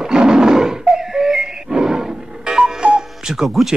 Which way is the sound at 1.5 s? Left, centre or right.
Centre.